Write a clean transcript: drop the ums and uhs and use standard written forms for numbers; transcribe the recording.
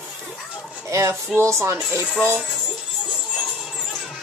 Fools on April.